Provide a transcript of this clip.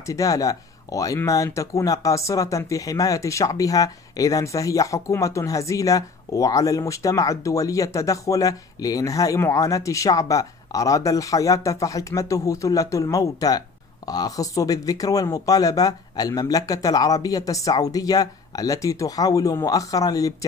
الاعتدال، وإما أن تكون قاصرة في حماية شعبها، إذن فهي حكومة هزيلة، وعلى المجتمع الدولي التدخل لإنهاء معاناة الشعب. أراد الحياة فحكمته ثلة الموت. وأخص بالذكر والمطالبة المملكة العربية السعودية التي تحاول مؤخرا.